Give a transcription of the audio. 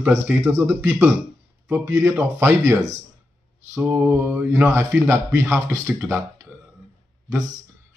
Representatives of the people for a period of 5 years. So, you know, I feel that we have to stick to that. This.